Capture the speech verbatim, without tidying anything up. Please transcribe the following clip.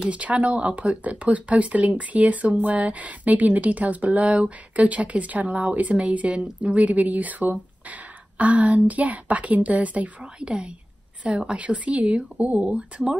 His channel. I'll post, post, post the links here somewhere, maybe in the details below. Go check his channel out. It's amazing, really, really useful. And yeah, back in Thursday, Friday. So I shall see you all tomorrow.